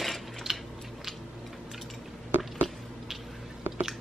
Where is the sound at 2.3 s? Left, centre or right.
Right.